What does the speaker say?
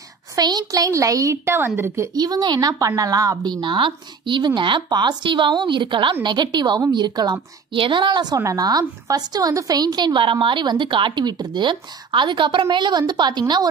Faint line லைட்டாக வந்திருக்கு. இவங்க என்ன பண்ணலாம் அப்படின்னா, இவங்க பாசிட்டிவாகவும் இருக்கலாம், நெகட்டிவாகவும் இருக்கலாம். எதனால் சொன்னேன்னா, ஃபஸ்ட்டு வந்து ஃபெயிண்ட் லைன் வர மாதிரி வந்து காட்டி விட்டுருது. அதுக்கப்புறமேல வந்து பார்த்தீங்கன்னா.